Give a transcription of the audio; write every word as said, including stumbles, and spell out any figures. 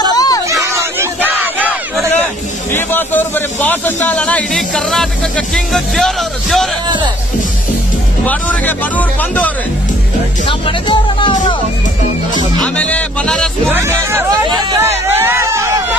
D boss ಅವರು ಬರೀ boss ಅಂತ ಅಲ್ಲಣ್ಣ, ಇಡೀ ಕರ್ನಾಟಕಕ್ಕೆ ಕಿಂಗ್ ದೇವ್ರವ್ರು, ದೇವ್ರ. ಬಡವರಿಗೆ ಬಡವರು ಬಂದವರು. ಆಮೇಲೆ ಬನಾರಸ್.